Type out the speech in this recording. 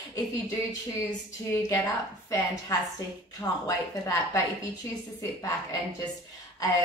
If you do choose to get up, fantastic, can't wait for that. But if you choose to sit back and just